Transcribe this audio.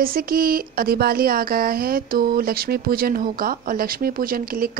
जैसे कि दिवाली आ गया है तो लक्ष्मी पूजन होगा और लक्ष्मी पूजन के लिए।